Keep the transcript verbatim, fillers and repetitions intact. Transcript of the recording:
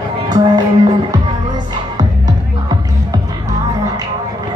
Put in the hours.